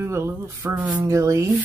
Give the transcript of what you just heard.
A little frugally.